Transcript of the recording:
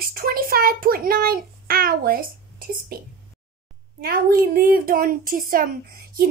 25.9 hours to spin. Now we moved on to some,